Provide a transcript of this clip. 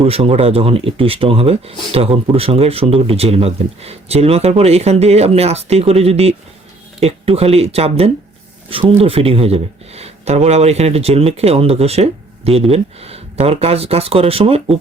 পুরুষাঙ্গটা যখন একটু স্ট্রং হবে তখন পুরুষাঙ্গের সুন্দর একটু জেল মাখবেন। জেল মাখার পরে এখান দিয়ে আপনি আস্তে করে যদি একটু খালি চাপ দেন, সুন্দর ফিটিং হয়ে যাবে। তারপর আবার এখানে একটু জেল মেখে অন্ধকাশে দিয়ে দিবেন। তারপর কাজ কাজ করার সময়।